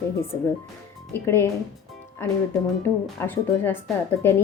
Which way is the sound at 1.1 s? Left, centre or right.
Centre.